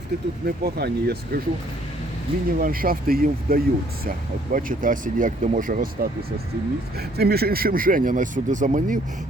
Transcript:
Тут непогані, я скажу. Міні-ландшафти їм вдаються. От бачите, Ася ніяк не може розстатися з цим місцем. Це, між іншим, Женя нас сюди заманив.